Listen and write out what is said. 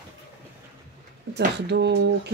تاخذوا.